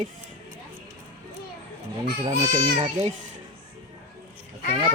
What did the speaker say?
Maraming salamat sa inyo lahat, guys. At sana